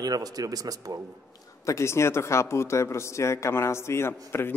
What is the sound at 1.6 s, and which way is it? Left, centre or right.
Speech, left.